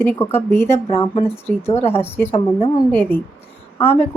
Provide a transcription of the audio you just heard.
ఇతనికొక బీద బ్రాహ్మణ స్త్రీతో రహస్య సంబంధం ఉండేది. ఆమెకు.